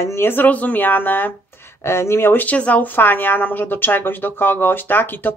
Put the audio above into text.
Niezrozumiane, nie miałyście zaufania na może do czegoś, do kogoś, tak? I to